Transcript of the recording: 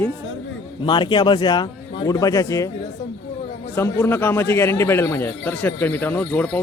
मार्क्या बस्या उडबाजाचे संपूर्ण कामाची गॅरंटी भेटेल म्हणजे. तर शेतकरी मित्रांनो, जोड पाहू.